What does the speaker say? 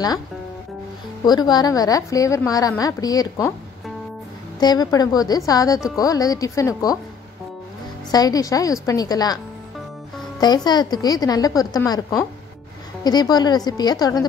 ஒரு வாரம் வர ஃப்ளேவர் மாறாமல் அப்படியே இருக்கும். தேவைப்படும் போது சாதத்துக்கோ அல்லது டிஃபனுக்கோ சைட் டிஷ்ஷாக யூஸ் பண்ணிக்கலாம். தயிர் சாதத்துக்கு இது நல்ல பொருத்தமாக இருக்கும். இதே போல் ரெசிபியை தொடர்ந்து.